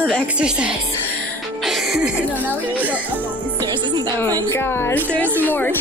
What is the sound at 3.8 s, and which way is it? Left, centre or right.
Speech, right.